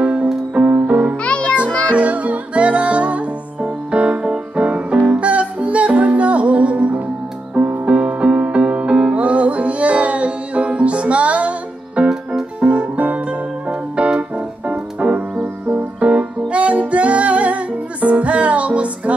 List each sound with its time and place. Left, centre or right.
0.0 s music: right
1.2 s music: left
2.0 s music: right